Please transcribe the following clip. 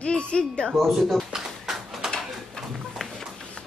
Sido.